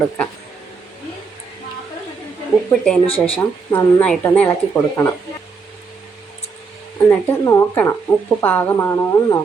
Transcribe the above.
കൊടുക്കാം. ഉപ്പിട്ടതിന് ശേഷം നന്നായിട്ടൊന്ന് ഇളക്കി കൊടുക്കണം. എന്നിട്ട് നോക്കണം ഉപ്പ് പാകമാണോ എന്ന്.